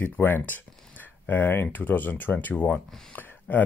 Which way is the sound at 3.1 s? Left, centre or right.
Left.